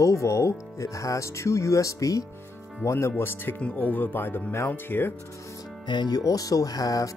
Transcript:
Lovo, it has two USB, one that was taken over by the mount here, and you also have